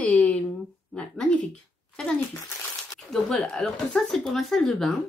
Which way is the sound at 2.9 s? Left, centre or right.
Centre.